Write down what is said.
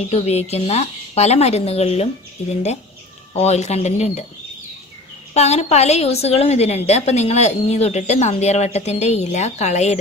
ഉപയോഗിക്കുന്ന പല മരുന്നുകളിലും ഇതിന്റെ ഓയിൽ കണ്ടന്റ് ഉണ്ട്. അപ്പം അങ്ങനെ പല യൂസുകളും ഇതിനുണ്ട്. അപ്പം നിങ്ങൾ ഇനി തൊട്ടിട്ട് നന്ദ്യാർവട്ടത്തിന്റെ ഇല കളയരുത്.